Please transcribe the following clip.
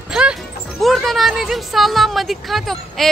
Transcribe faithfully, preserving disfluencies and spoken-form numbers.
Heh, buradan anneciğim sallanma, dikkat ol.